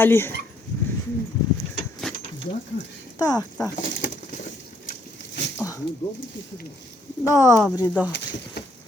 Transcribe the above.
Далі. Так. Ну, добре ти сюди. Добре, добре.